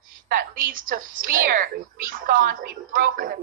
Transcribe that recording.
That leads to fear be gone, be broken.